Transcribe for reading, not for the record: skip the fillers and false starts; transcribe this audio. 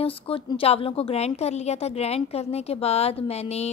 उसको चावलों को ग्राइंड कर लिया था। ग्राइंड करने के बाद मैंने